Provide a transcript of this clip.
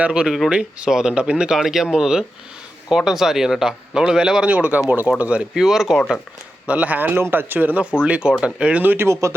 എല്ലാവർക്കും ഒരിക്കൽ കൂടി സ്വാഗതം. അപ്പോൾ ഇന്ന് കാണിക്കാൻ പോകുന്നത് കോട്ടൺ സാരിയാണ് കേട്ടോ. നമ്മൾ വില പറഞ്ഞ് കൊടുക്കാൻ പോകുന്നത് cotton sari, pure cotton, നല്ല ഹാൻഡ്ലൂം ടച്ച് വരുന്ന ഫുള്ളി കോട്ടൺ. 735.